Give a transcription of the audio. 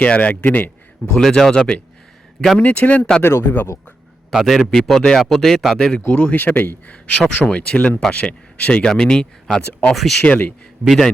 আর একদিনে ভুলে যাওয়া যাবে? গামিনী ছিলেন তাদের অভিভাবক, তাদের বিপদে আপদে তাদের গুরু হিসেবেই সবসময় ছিলেন পাশে। সেই গামিনী আজ অফিসিয়ালি বিদায়।